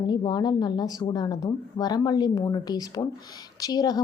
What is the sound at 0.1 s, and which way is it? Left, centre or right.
A woman's voice, centre.